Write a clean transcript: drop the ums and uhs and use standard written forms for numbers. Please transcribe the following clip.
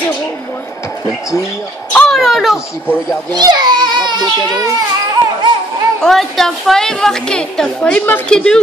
0 moi. Le tir. Oh là là. Ici pour le gardien. Yeah. Ouais, t'as failli marquer. T'as failli marquer de.